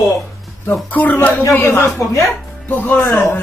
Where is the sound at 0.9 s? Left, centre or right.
Left.